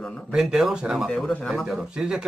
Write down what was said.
¿No? 20 euros en Amazon. 20 euros en Amazon. 20 euros. Sí, es que